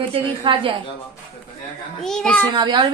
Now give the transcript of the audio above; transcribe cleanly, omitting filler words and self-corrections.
¿Qué te dije ayer? Que se me había olvidado.